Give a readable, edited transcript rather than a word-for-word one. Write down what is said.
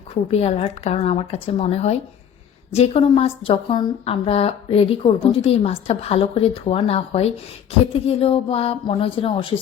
খুবই অ্যালার্ট, কারণ আমার কাছে মনে হয় যে কোনো মাছ যখন আমরা রেডি করব, যদি এই মাছটা ভালো করে ধোয়া না হয়, খেতে গেলেও বা মনে হয় যেন অসুস্থ।